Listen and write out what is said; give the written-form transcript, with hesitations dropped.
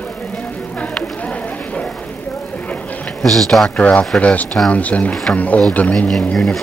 This is Dr. Alfred S. Townsend from Old Dominion University.